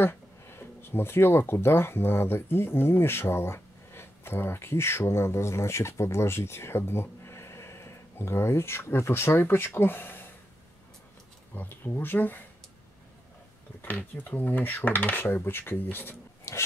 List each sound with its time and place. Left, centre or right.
0.0 s speech: left
11.5 s speech: left
13.7 s speech: left
16.5 s a sound: left